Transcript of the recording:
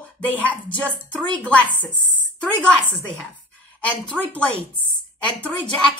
They have just three glasses. Three glasses they have. And three plates. And three jackets.